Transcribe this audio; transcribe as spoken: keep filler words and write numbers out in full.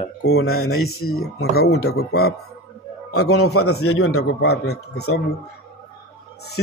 Kwa hiyo na nahisi mwaka huu nitakuwepo hapa, mwaka unaofuata sijajua nitakuwepo wapi, kwa sababu.